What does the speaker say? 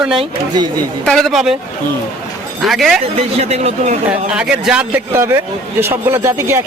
নেই, জি জি জি। তাহলে তো পাবে। আগে দেশির সাথে এগুলো তুলনা করলে হবে না। আগে জাত দেখতে হবে যে সবগুলো জাতি কি।